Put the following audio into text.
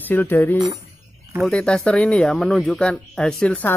Hasil dari multitester ini ya menunjukkan hasil